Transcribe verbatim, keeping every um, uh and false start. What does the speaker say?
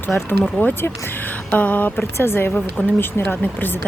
Четвертому році. Про це заявив економічний радник президента.